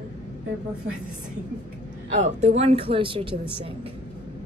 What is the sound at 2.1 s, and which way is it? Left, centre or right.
Speech, right.